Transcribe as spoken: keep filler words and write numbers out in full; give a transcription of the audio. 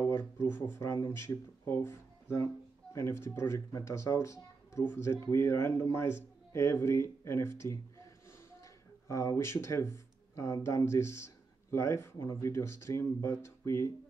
Our proof of randomship of the N F T project Metasaurs, proof that we randomized every N F T. Uh, we should have uh, done this live on a video stream, but we